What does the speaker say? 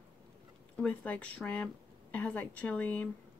With like shrimp. It has like chili.